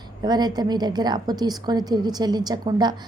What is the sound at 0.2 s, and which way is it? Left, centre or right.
A woman's voice, centre.